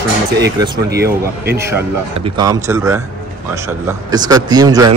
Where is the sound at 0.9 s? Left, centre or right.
Right.